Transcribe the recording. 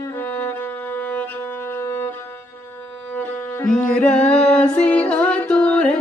ᱨᱟᱹᱥᱤ ᱟᱹᱛᱩ ᱨᱮ᱾